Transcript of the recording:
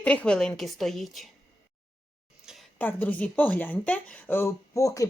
3 хвилинки стоїть. Так, друзі, погляньте, поки